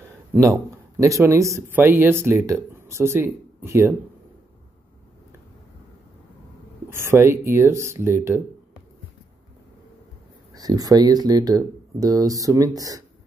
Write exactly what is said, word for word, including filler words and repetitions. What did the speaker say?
Now next one is five years later. So see here, five years later, see five years later, the Sumit's